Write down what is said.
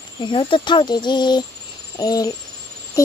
Nó tôi thâu chị.